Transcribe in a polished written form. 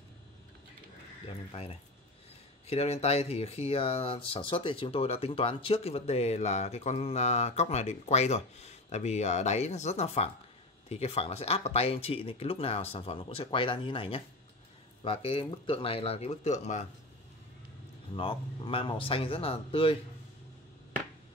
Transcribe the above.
Đeo lên tay này. Khi đeo lên tay thì khi sản xuất thì chúng tôi đã tính toán trước cái vấn đề là cái con cóc này bị quay rồi. Tại vì ở đáy nó rất là phẳng, thì cái phẳng nó sẽ áp vào tay anh chị, thì cái lúc nào sản phẩm nó cũng sẽ quay ra như thế này nhé. Và cái bức tượng này là cái bức tượng mà nó mang màu xanh rất là tươi.